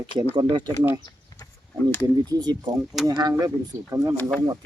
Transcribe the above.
เขียนก่อนเด้อจักหน่อย อันนี้เป็นวิธีคิดของพ่อใหญ่ห้างเด้อ เป็นสูตรคำนวณของเรางวด